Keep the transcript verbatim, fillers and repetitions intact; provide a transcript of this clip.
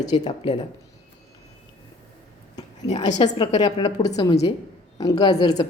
आहेत आपल्याला. आणि अशाच प्रकारे आपल्याला पुढचं म्हणजे गाजरचं.